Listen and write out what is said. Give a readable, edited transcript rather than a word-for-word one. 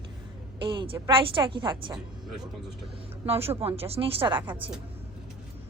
এই যে প্রাইসটা একই থাকছে। 950 টাকা। 950। নেক্সটটা দেখাচ্ছি।